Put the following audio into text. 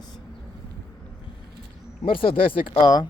Мерседесик А.